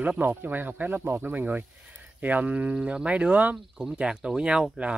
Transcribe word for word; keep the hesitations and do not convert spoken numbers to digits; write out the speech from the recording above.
Lớp một chứ không phải học hết lớp một nữa mọi người. Thì um, mấy đứa cũng chạc tuổi nhau là.